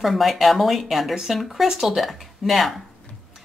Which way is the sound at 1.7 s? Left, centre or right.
Centre.